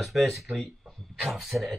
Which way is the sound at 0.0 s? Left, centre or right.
Centre.